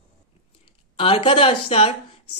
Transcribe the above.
Arkadaşlar.